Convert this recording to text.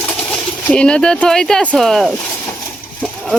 এনে তো থইতাছ।